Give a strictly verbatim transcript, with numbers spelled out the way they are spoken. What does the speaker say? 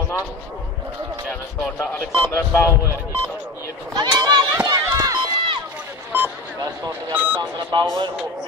Banan. Även starta Alexandra Bauer ifrån I F K. Där startar vi Alexandra Bauer och